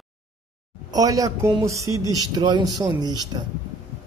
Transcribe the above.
Olha como se destrói um sonista.